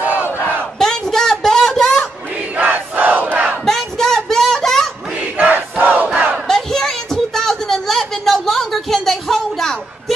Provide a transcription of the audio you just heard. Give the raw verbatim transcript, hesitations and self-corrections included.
Banks got bailed out. We got sold out. Banks got bailed out. We got sold out. But here in two thousand eleven, no longer can they hold out.